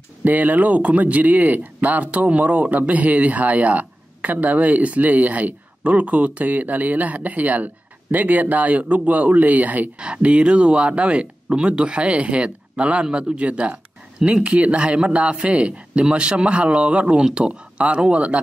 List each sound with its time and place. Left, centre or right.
0.2 s speech: right